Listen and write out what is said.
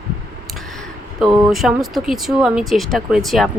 তো সমস্ত কিছু আমি চেষ্টা করেছি।